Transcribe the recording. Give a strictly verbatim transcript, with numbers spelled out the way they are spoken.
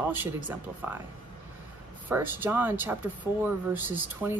All should exemplify. First John chapter four, verses twenty.